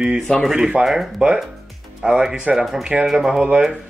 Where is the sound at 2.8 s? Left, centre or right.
Right.